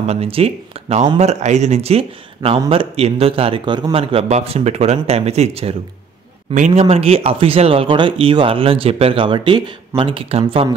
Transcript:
సంబంధించి నవంబర్ 5 నుంచి నవంబర్ 8వ తారీఖు వరకు మనకి వెబ్ ఆప్షన్ పెట్టుకోవడానికి టైం అయితే ఇచ్చారు. మెయిన్గా మనకి అఫీషియల్ వాళ్ళు కూడా ఈ వారంలో చెప్పారు కాబట్టి మనకి కన్ఫామ్గా.